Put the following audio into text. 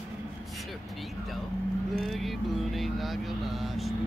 Serpito. Luggy Blooney Nagamash.